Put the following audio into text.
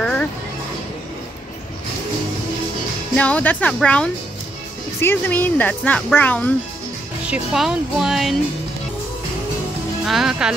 No, that's not brown. Excuse me, that's not brown. She found one. Ah, kala.